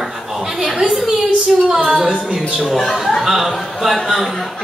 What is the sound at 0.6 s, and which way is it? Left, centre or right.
A man's voice, centre.